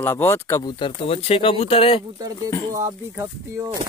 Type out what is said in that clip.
बहुत कबूतर तो अच्छे कबूतर है। कबूतर देखो, आप भी खपती हो।